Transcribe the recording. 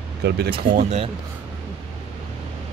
Got a bit of corn there.